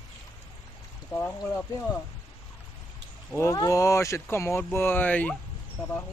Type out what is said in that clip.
Oh gosh, it come out, boy.